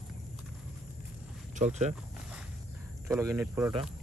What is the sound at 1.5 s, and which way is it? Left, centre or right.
Speech, centre.